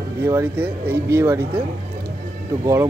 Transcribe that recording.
বিয়ে বাড়িতে, এই বিয়ে বাড়িতে একটু গরম।